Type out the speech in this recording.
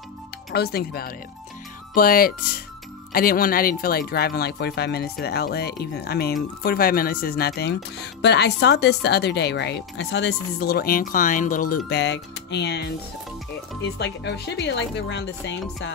I was thinking about it, but I didn't feel like driving like 45 minutes to the outlet. Even, I mean, 45 minutes is nothing. But I saw this the other day, right? I saw this. This is a little Anne Klein little loop bag, and it's like, it should be like around the same size.